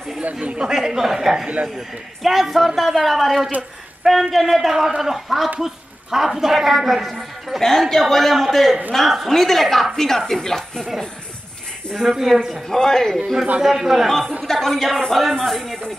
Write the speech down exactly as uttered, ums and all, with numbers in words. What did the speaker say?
କେ ସର୍ଦା ବେଡ଼ା ବାରେ ହଉଛୁ ପେନ୍ କେ ନେ ଦେଖ ହାଫୁସ ହାଫୁସ। କାଁ କରିছ? ପେନ୍ କେ ବୋଇଲେ ମତେ ନା ଶୁଣିଦେଲେ କାତି କାତି ଥିଲା। ଲୁକି ହଉଛି। ହଏ। କୁରକୁଚା କଲା। ହଁ, କୁରକୁଚା କନି ଯିବାର ଭଲେ ମାରି ନେଇ।